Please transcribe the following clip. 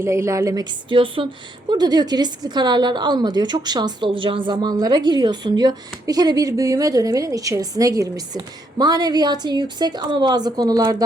İlerlemek istiyorsun. Burada diyor ki riskli kararlar alma diyor. Çok şanslı olacağın zamanlara giriyorsun diyor. Bir kere bir büyüme döneminin içerisine girmişsin. Maneviyatın yüksek ama bazı konularda